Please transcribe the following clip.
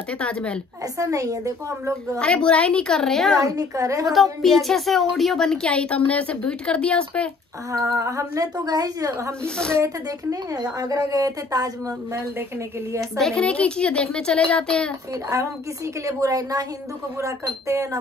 ताजमहल। ऐसा नहीं है, देखो हम लोग अरे बुराई नहीं कर रहे हैं, बुराई नहीं कर रहे, वो तो पीछे से ऑडियो बन के आई तो हमने उसे ट्वीट कर दिया उस पे। हाँ हमने तो गए, हम भी तो गए थे देखने, आगरा गए थे ताजमहल देखने के लिए। ऐसा देखने की चीजें देखने चले जाते हैं। फिर हम किसी के लिए बुराई ना, हिंदू को बुरा करते हैं ना।